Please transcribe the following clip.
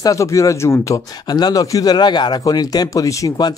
Stato più raggiunto, andando a chiudere la gara con il tempo di 50.